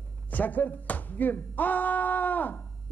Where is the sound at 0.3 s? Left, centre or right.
Left.